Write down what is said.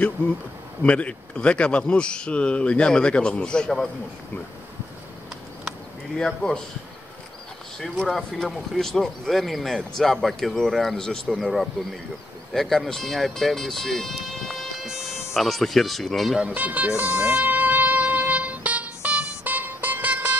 Με 10 βαθμούς, 9 με 10 βαθμούς. 10 βαθμούς. Ναι. Ηλιακός. Σίγουρα, φίλε μου Χρήστο, δεν είναι τζάμπα και δωρεάν ζεστό νερό από τον ήλιο. Έκανες μια επένδυση. Πάνω στο χέρι, συγγνώμη. Πάνω στο χέρι, ναι.